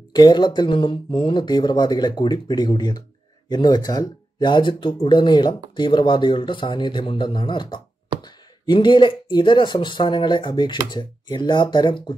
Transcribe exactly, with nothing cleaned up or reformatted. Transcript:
കേരളത്തിൽ നിന്നും മൂന്ന് തീവ്രവാദികളെ കൂടി പിടികൂടിയത്. എന്നുവെച്ചാൽ രാജ്യത്തുടനീളം തീവ്രവാദികളുടെ സാന്നിധ്യമുണ്ടെന്നാണ് അർത്ഥം. ഇന്ത്യയിലെ ഇതര സംസ്ഥാനങ്ങളെ അപേക്ഷിച്ച് എല്ലാത്തരം.